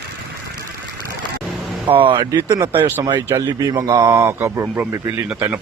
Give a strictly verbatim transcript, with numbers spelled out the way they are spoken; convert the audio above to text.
Ah, dito na tayo sa may Jollibee, mga kabrom-brom, bibili na tayo ng